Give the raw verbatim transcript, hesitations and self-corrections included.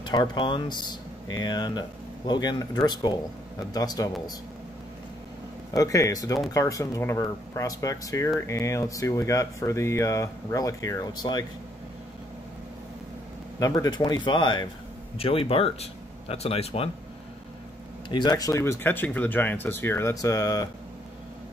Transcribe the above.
Tarpons and Logan Driscoll, the Dust Devils. Okay, so Dylan Carson's one of our prospects here, and let's see what we got for the uh, relic here. Looks like number to twenty-five, Joey Bart. That's a nice one. He's actually was catching for the Giants this year. That's a